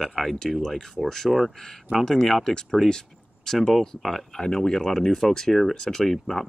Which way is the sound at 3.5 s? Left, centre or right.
Centre.